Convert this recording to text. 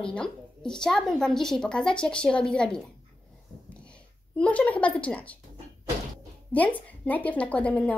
Karoliną i chciałabym Wam dzisiaj pokazać, jak się robi drabinę. Możemy chyba zaczynać. Więc najpierw nakładamy.